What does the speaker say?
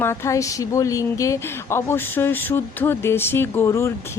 মাথায় শিবলিঙ্গে অবশ্যই শুদ্ধ দেশি গরুর ঘি।